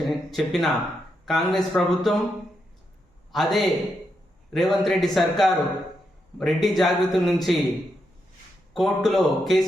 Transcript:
చెప్పిన కాంగ్రెస్ ప్రభుత్వం, అదే రేవంత్ రెడ్డి సర్కారు రెడ్డి జాగృతి నుంచి కోర్టులో కేసు.